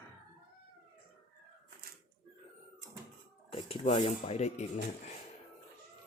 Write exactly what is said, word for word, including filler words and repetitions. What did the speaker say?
แต่คิดว่ายังไปได้อีกนะฮะ